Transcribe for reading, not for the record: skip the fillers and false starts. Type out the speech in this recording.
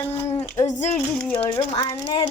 Özür diliyorum. Anne.